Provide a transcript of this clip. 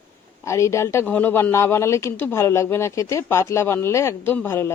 আর এই ডালটা ঘন না বানালে কিন্তু ভালো লাগবে না খেতে, পাতলা বানালে একদম ভালো লাগবে।